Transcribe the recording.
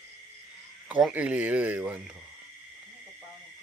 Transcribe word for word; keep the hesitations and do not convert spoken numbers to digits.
กองอีหลีเลยวันเถาะ